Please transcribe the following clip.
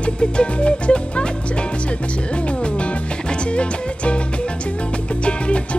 (no speech)